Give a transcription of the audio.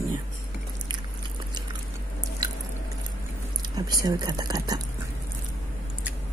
Gak bisa berkata-kata.